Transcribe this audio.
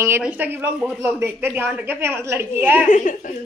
वंशिता की ब्लॉग बहुत लोग देखते हैं, ध्यान रखिए, फेमस लड़की है।